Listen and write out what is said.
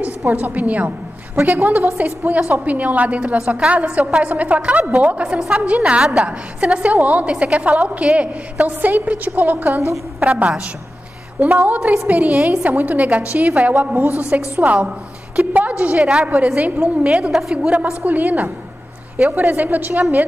De expor sua opinião. Porque quando você expunha sua opinião lá dentro da sua casa, seu pai e sua mãe falavam: cala a boca, você não sabe de nada, você nasceu ontem, você quer falar o quê? Então, sempre te colocando para baixo. Uma outra experiência muito negativa é o abuso sexual, que pode gerar, por exemplo, um medo da figura masculina. Eu, por exemplo, eu tinha medo.